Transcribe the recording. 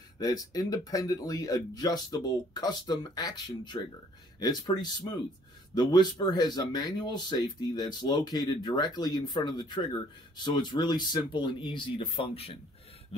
That's independently adjustable custom action trigger. It's pretty smooth. The Wisper has a manual safety that's located directly in front of the trigger, so it's really simple and easy to function.